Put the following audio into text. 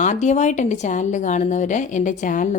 ആദ്യമായിട്ട് എന്റെ ചാനൽ കാണുന്നവർ എന്റെ ചാനൽ